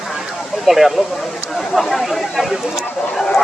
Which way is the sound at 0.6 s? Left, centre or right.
Centre.